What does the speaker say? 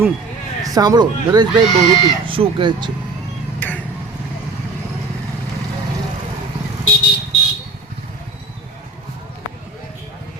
સાંભળો નરેશભાઈ બહુરૂપી શું કહે છે.